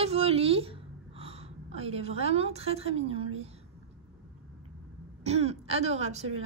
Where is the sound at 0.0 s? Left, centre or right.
Right.